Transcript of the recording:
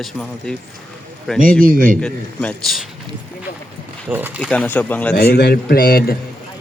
Maldives friendship cricket match. তো এখানে সব বাংলাদেশি। Very well played.